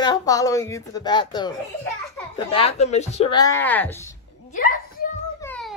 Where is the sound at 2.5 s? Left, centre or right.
Centre.